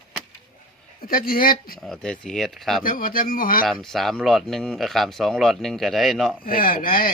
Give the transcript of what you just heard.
แต่สิเฮ็ด เอาแต่สิเฮ็ดข้าม แต่ว่าแต่บ่หัก ข้ามสามรอดหนึ่งข้ามสองรอดหนึ่งก็ได้เนาะ เออได้